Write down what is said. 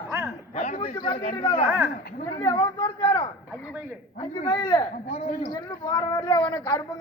கட்டி பிடிச்சி படுத்துட்டு இருக்காளா? இங்கிருந்து எவ்வளவு தூரம் சேரும்? 5 மைல். 5 மைல். நீ இங்கிருந்து போற வரையிலும் அவனை கருப்பு.